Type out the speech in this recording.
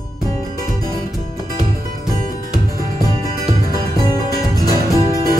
(no speech)